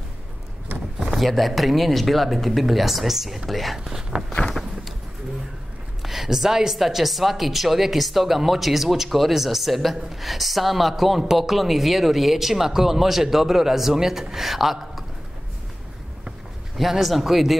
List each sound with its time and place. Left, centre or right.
0.9 s speech: centre
4.3 s a sound: left
6.0 s a man's voice: centre
16.7 s speech: centre